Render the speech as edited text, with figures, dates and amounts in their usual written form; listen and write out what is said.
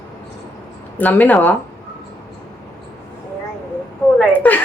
నమ్మినావా? ఏమైంది?